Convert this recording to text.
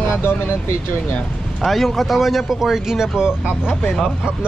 Mga dominant feature niya. Yung katawan niya po, corgi na po. Half-half eh, no? Half-half na.